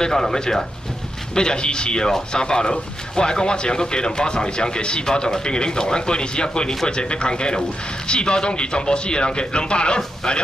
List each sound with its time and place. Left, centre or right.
0.0 s speech: centre